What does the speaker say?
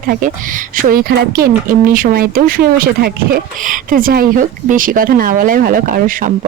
থাকে, শরীর খারাপ কি এমনি সময়তেও শুয়ে বসে থাকে। তো যাই হোক, বেশি কথা না বলাই ভালো কারোর সম্পর্কে।